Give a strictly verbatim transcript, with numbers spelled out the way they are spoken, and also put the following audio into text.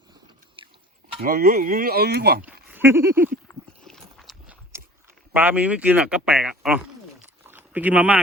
เอาเยอะเอาเยอะดีกว่า ปลามีไม่กินอ่ะก็แปลกอ่ะอ๋อ ไปกินมาม่า